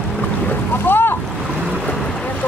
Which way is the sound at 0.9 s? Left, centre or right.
Left.